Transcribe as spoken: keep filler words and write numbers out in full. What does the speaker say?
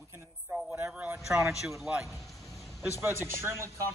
We can install whatever electronics you would like. This boat's extremely comfortable.